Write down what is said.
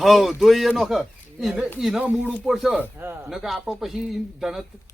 હવ ધોઈએ નોખ, એના મૂળ ઉપર છે. નકર આપણે પછી ધન.